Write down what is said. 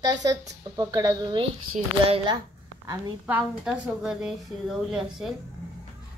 तसंच पकडा तुम्ही शिजवायला. आम्ही पाऊण तास वगैरे शिजवले असेल.